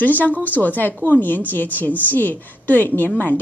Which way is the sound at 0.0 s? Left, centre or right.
Left.